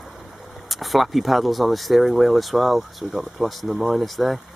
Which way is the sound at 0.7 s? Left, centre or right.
Centre.